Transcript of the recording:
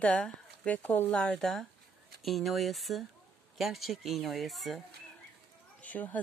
Da ve kollarda iğne oyası, gerçek iğne oyası. Şu.